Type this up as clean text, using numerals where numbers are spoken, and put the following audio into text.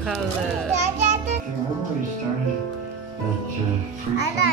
Color. Remember we started that free.